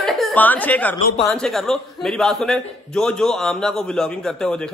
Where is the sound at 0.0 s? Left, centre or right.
Centre.